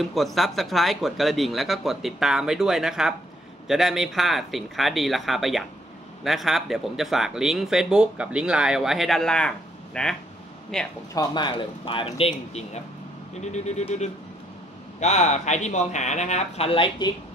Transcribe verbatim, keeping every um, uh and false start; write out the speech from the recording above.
กด Subscribe กดกระดิ่งแล้วก็กดติดตามไว้ด้วยนะครับ จะได้ไม่พลาดสินค้าดีราคาประหยัด นะครับ เดี๋ยวผมจะฝากลิงก์ Facebook กับลิงก์ ไลน์เอาไว้ให้ด้านล่างนะ เนี่ยผมชอบมากเลยปลายมันเด้งจริงครับ ก็ใครที่มองหานะครับคัน light jig